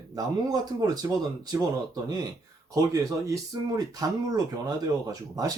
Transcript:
나무 같은 거를 집어넣었더니 거기에서 이 쓴물이 단물로 변화되어 가지고 맛이